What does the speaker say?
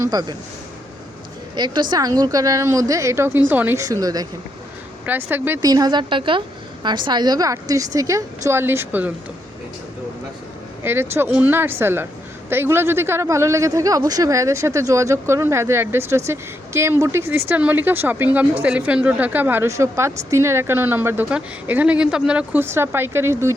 পাবেন। একটা হচ্ছে আঙ্গুর কালারের মধ্যে, এটাও কিন্তু অনেক সুন্দর দেখেন। প্রাইস থাকবে 3000 টাকা আর সাইজ হবে 38 থেকে 44 পর্যন্ত। এটা হচ্ছে উন্না আর সালোয়ার। তো এগুলো যদি কারো ভালো লেগে থাকে, অবশ্যই ভাইয়াদের সাথে যোগাযোগ করুন। ভাইয়াদের অ্যাড্রেসটা হচ্ছে KM boutiques, eastern Mallika shopping complex, elephant road, Dhaka 1205, 3-এর 51 নম্বর দোকান। এখানে কিন্তু আপনারা খুচরা পাইকারি দুই।